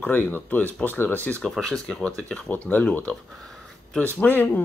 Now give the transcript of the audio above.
Украину, то есть после российско-фашистских вот этих вот налетов. То есть мы